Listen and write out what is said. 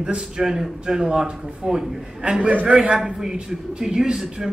This journal article for you, and we're very happy for you to use it to.